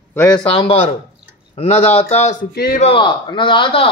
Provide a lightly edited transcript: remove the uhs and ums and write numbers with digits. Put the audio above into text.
అలాగే సాంబారు. అన్నదాత సుఖీభవ, అన్నదాత.